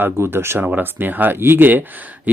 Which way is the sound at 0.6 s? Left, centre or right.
Right.